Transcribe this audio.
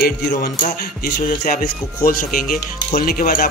801 का, जिस वजह से आप इसको खोल सकेंगे। खोलने के बाद आप